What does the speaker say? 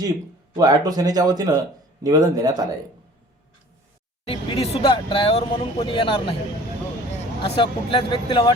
Jeep व auto सेनेच्या वतीनं निवेदन देण्यात आलं आहे. पिढीसुद्धा ड्रायव्हर म्हणून कोणी येणार नाही असं कुठल्याच व्यक्तीला.